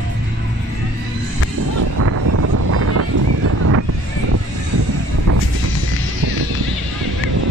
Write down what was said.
(no speech)